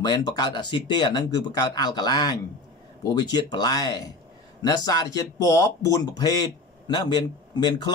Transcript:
មិនមែនបង្កើតអាស៊ីតទេអាហ្នឹងគឺបង្កើតអាល់កាឡាញព្រោះវាជាតិបន្លែណា។ សារជាតិពណ៌4ប្រភេទណាមាន។